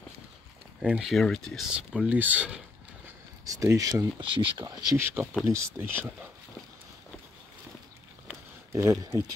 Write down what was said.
And here it is, police station Šiška, Šiška police station. Yeah, it